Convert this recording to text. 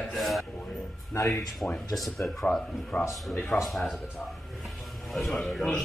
Not at each point, just at the cross where they cross paths at the top.